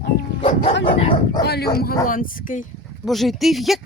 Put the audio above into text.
Аліум голландський. Боже, ти як